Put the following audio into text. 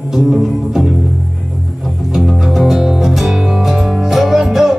To be. So I know.